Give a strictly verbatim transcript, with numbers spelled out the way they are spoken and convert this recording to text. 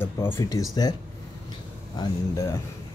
The profit is there. And uh,